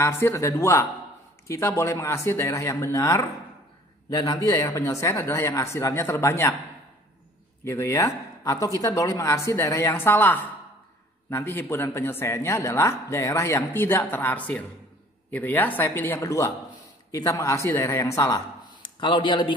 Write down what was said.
Mengarsir ada dua. Kita boleh mengarsir daerah yang benar dan nanti daerah penyelesaian adalah yang arsirannya terbanyak. Gitu ya. Atau kita boleh mengarsir daerah yang salah. Nanti himpunan penyelesaiannya adalah daerah yang tidak terarsir. Gitu ya. Saya pilih yang kedua. Kita mengarsir daerah yang salah. Kalau dia lebih